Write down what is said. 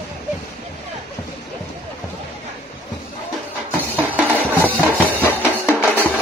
(no speech)